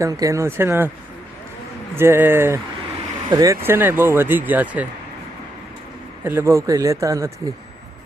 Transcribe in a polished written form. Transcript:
કેમ કે એનું છે ને જે રેટ છે ને એ બહુ વધી ગયા છે, એટલે બહુ કંઈ લેતા નથી.